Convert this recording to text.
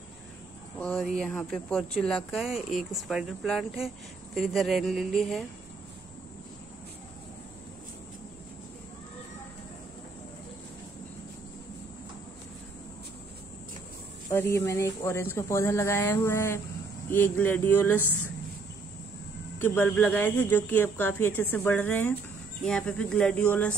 और यहाँ पे पोर्चुलाका है, एक स्पाइडर प्लांट है, फिर इधर रेन लिली है। और ये मैंने एक ऑरेंज का पौधा लगाया हुआ है। ये ग्लेडियोलस के बल्ब लगाए थे जो कि अब काफी अच्छे से बढ़ रहे हैं। यहाँ पे भी ग्लेडियोलस।